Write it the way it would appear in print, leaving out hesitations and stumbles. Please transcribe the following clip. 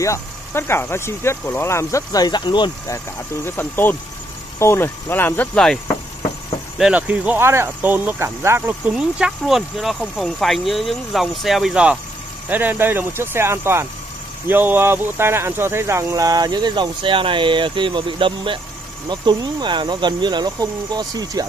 Tất cả các chi tiết của nó làm rất dày dặn luôn, kể cả từ cái phần tôn. Tôn này nó làm rất dày. Đây là khi gõ đấy, tôn nó cảm giác nó cứng chắc luôn, chứ nó không phồng phành như những dòng xe bây giờ. Thế nên đây là một chiếc xe an toàn. Nhiều vụ tai nạn cho thấy rằng là những cái dòng xe này khi mà bị đâm ấy, nó cứng mà nó gần như là nó không có di chuyển.